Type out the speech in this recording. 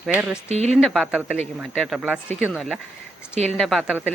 വേറൊരു സ്റ്റീലിന്റെ പാത്രത്തിലേക്ക് മാറ്റാം കേട്ടോ. പ്ലാസ്റ്റിക്കൊന്നുമല്ല, സ്റ്റീലിന്റെ പാത്രത്തിൽ.